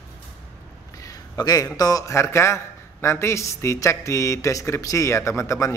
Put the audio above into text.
Oke, untuk harga nanti dicek di deskripsi ya teman-teman.